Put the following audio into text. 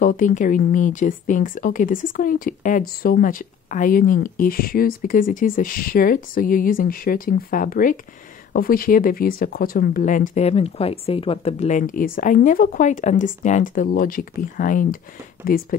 Thinker in me just thinks, okay, this is going to add so much ironing issues because it is a shirt, so you're using shirting fabric, of which here they've used a cotton blend. They haven't quite said what the blend is. I never quite understand the logic behind these.